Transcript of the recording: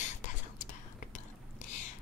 That sounds bad, but.